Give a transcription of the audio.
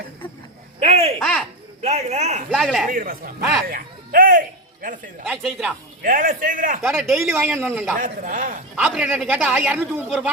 டேய். ஆ. பிளாக்ல. பிளாக்ல. குடிக்கிற பசங்க. ஆ. டேய், வேலை செய்யுடா. வேலை செய்யுதுடா. வேலை செய்யுடா. கடை டெய்லி வாங்கிடணும்டா. நேத்துடா. ஆபரேட்டர் கேட்டா 230 ரூபாய்.